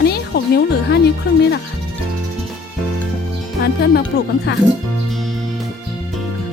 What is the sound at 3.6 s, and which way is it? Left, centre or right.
Speech, left.